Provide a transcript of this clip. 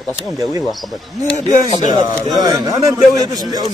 نداويوه قبل. باين، أنا نداويه باش نبيعو.